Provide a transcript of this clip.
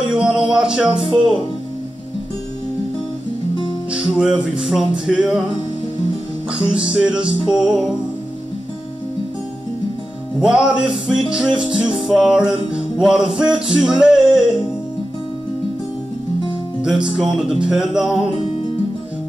You wanna watch out for. Through every frontier, crusaders pour. What if we drift too far and what if we're too late? That's gonna depend on.